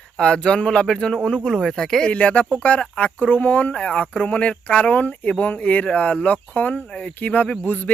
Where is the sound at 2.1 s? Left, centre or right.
Left.